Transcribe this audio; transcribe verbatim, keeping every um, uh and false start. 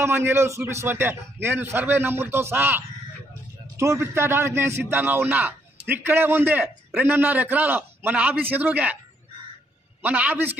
చూపిస్తామంటే నేను సర్వే నంబర్తో సహా చూపించడానికి నేను సిద్ధంగా ఉన్నా. ఇక్కడే ఉంది రెండున్నర ఎకరాలు మన ఆఫీస్ ఎదురుగా, మన ఆఫీస్.